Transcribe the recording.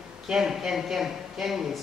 Can, can, can, can is.